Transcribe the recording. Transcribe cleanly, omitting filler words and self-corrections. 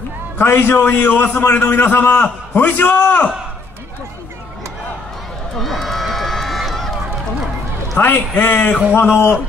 会場にお集まりの皆様、こんにちは。はい、ここの。